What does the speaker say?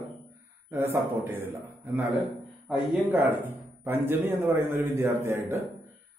Support ചെയ്തില്ല. എന്നാൽ അയ്യങ്കാളി പഞ്ചമി എന്ന് പറയുന്ന ഒരു വിദ്യാർത്ഥിയായിട്ട്